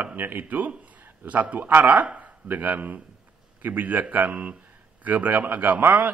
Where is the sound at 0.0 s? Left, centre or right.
Right.